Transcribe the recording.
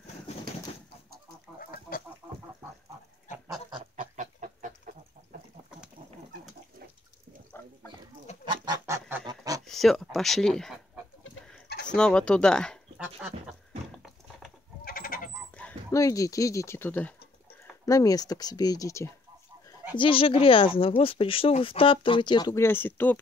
Все, пошли. Снова туда. Ну, идите, идите туда. На место к себе идите. Здесь же грязно. Господи, что вы втаптываете эту грязь и топчете?